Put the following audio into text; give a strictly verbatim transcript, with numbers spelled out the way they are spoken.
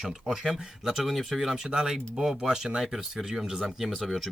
Osiem. Dlaczego nie przewielam się dalej? Bo właśnie najpierw stwierdziłem, że zamkniemy sobie oczywiście.